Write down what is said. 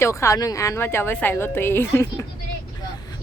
จกขาวหนึ่งอันว่าจะเอาไปใส่รถตัวเอง